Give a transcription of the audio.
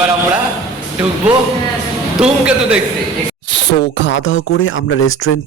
আমরা ঢুকবো ধূমকেতু দেখতে। সো খাওয়া দাওয়া করে আমরা রেস্টুরেন্ট।